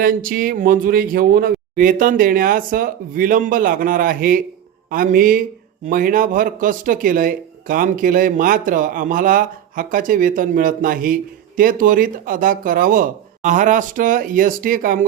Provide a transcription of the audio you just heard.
यांची मंजुरी घेऊन वेतन देण्यास विलंब लागणार आहे. आम्ही महिनाभर कष्ट केलंय, काम केलंय, मात्र आम्हाला हक्काचे वेतन मिळत नाही. ते त्वरित अदा करावं. महाराष्ट्र ST कामगार.